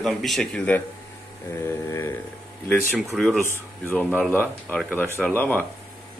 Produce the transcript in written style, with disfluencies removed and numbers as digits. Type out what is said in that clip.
Bir şekilde iletişim kuruyoruz biz onlarla, arkadaşlarla ama.